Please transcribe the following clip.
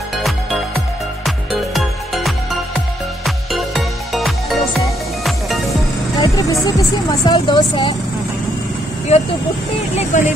ದೋಸೆ ಬಿಸಿ ಬಿಸಿ ಮಸಾಲೆ ದೋಸೆ. ಇವತ್ತು ಪುಟ್ಟಿ ಇಡ್ಲಿಗೆ ಬಂದಿದ್ದೀವಿ.